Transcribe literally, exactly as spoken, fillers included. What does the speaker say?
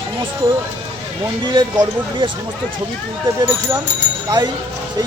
সমস্ত মন্দিরের গর্ভগৃহে সমস্ত ছবি তুলতে পেরেছিলাম, তাই সেই।